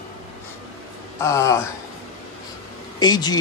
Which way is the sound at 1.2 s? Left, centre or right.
Centre.